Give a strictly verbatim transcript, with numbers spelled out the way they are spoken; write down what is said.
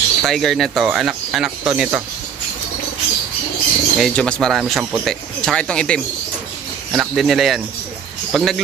Tiger na to, anak, anak to nito. Medyo mas marami siyang puti. Tsaka itong itim. Anak din nila yan. Pag nag